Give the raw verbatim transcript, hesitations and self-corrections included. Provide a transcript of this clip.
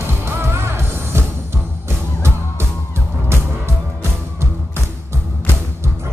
All right.